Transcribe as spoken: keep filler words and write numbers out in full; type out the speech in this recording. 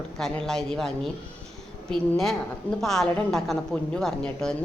കൊടുക്കാനുള്ള അരി വാങ്ങി. പിന്നെ ഇന്ന് പാലട ഉണ്ടാക്കാമെന്ന് പൊന്നു പറഞ്ഞു കേട്ടോ.